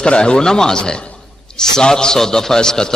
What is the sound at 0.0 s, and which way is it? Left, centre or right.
A man's voice, left.